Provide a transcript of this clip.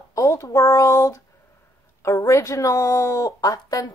Old world, original, authentic.